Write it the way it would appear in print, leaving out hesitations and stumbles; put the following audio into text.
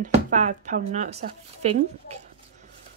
£5 notes, I think.